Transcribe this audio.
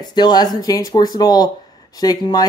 Still hasn't changed course at all. Shaking my